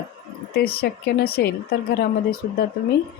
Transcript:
ते शक्य नसेल तर घरामध्ये सुद्धा तुम्ही.